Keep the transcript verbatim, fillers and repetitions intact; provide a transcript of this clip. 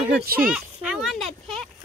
Her cheek. I want to pet.